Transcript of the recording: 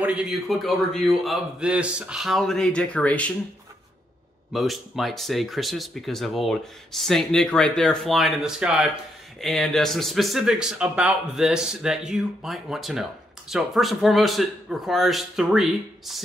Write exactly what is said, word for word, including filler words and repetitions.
I want to give you a quick overview of this holiday decoration. Most might say Christmas because of old Saint Nick right there flying in the sky, and uh, some specifics about this that you might want to know. So first and foremost, it requires three